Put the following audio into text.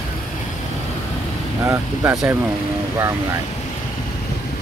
Chúng ta xem vào lại.